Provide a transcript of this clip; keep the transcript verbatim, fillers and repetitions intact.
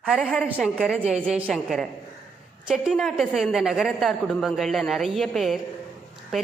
ஹரஹர சங்கர ஜெய ஜெயசங்கர. செட்டிநாட்டை சேர்ந்த நகரத்தார் குடும்பங்களில் நிறைய பேர்.